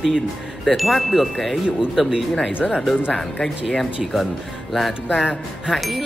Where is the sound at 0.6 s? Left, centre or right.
Centre.